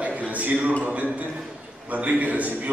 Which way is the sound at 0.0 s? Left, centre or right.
Right.